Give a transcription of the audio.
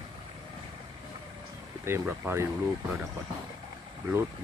Kita yang berapa hari dulu pernah dapat belut.